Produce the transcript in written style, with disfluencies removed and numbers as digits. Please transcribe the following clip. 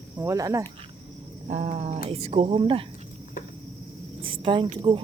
Wala na. It's go home na. It's time to go.